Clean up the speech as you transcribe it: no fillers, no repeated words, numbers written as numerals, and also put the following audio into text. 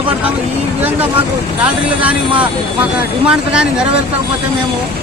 పడతాము. ఈ విధంగా మాకు శాలరీలు కానీ మా డిమాండ్స్ కానీ నెరవేర్చకపోతే మేము.